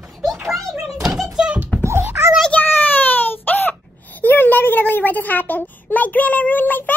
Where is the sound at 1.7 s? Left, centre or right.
Left.